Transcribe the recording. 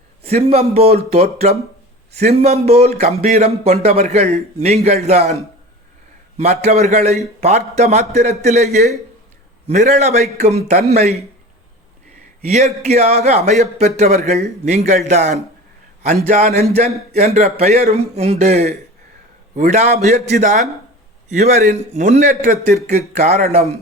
சிம்மம் போல் தோற்றம், சிம்மம் போல் கம்பீரம் கொண்டவர்கள் நீங்கள்தான். மற்றவர்களை பார்த்த மாத்திரத்திலேயே மிரள வைக்கும் தன்மை இயற்கையாக அமையப்பெற்றவர்கள் நீங்கள்தான். அஞ்சா நெஞ்சன் என்ற பெயரும் உண்டு. விடாமுயற்சிதான் இவரின் முன்னேற்றத்திற்கு காரணம்.